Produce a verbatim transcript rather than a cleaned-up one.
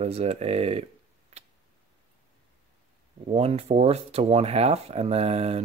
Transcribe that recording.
Is it a one fourth to one half, and then